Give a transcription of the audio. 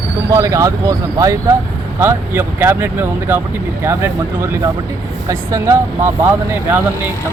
కుటుంబాలకి ఆదుకోవాల్సిన బాధ్యత ఈ యొక్క క్యాబినెట్ మీద ఉంది కాబట్టి, మీరు క్యాబినెట్ మంత్రివర్యులు కాబట్టి ఖచ్చితంగా మా బాధని వేదనని.